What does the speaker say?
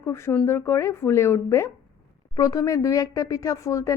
খুব সুন্দর করে ফুলে উঠবে। প্রথমে দুই একটা পিঠা ফুলতে